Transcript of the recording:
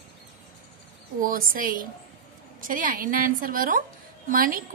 ஓசை. சரியா? என்ன ஆன்சர் வரும்? மணி.